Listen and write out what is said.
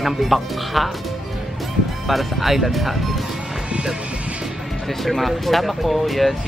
Ng bangka para sa island hopping. Kasi yung mga kasama ko, yan si